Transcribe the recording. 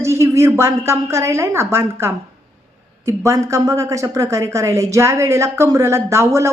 जी ही विहीर बांधकाम करायला आहे ना, बांधकाम, ती बांधकाम बघा कशा प्रकारे करायला आहे. ज्या वेळेला कमरेला दावं.